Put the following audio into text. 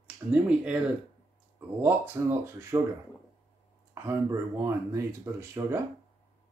And then we added lots and lots of sugar. Homebrew wine needs a bit of sugar.